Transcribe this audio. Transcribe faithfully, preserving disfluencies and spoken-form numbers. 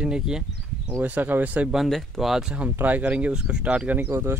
नहीं किए, वो वैसा का वैसा ही बंद है। तो आज हम ट्राई करेंगे उसको स्टार्ट करने को। तो।